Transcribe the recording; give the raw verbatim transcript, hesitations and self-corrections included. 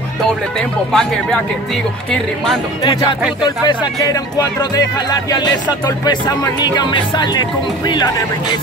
Doble tempo pa' que vea que sigo aquí rimando. Mucha tu torpeza que eran cuatro, deja la realeza torpeza, maniga, me sale con pila de belleza.